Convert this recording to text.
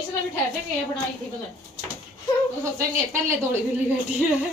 इसमें भी ठहर जाएंगे, ये बनाई थी मैंने, तो सोचेंगे पहले धोली बिल्ली बैठी है।